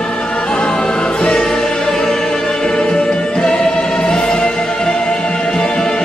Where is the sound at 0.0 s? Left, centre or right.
Left.